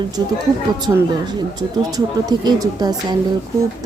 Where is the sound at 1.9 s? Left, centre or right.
Centre.